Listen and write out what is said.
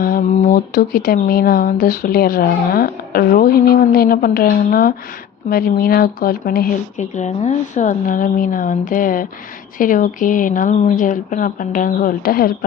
முத்துக்கிட்ட மீனா வந்து சொல்லிடுறாங்க. ரோஹிணி வந்து என்ன பண்ணுறாங்கன்னா, இந்த மாதிரி மீனாவுக்கு கால் பண்ணி ஹெல்ப் கேட்குறாங்க. ஸோ அதனால மீனா வந்து சரி ஓகே, என்னால் முடிஞ்ச ஹெல்ப்பை நான் பண்ணுறேன்னு சொல்லிட்டு ஹெல்ப்.